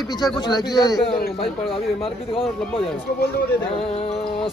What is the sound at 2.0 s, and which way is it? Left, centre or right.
Speech, left.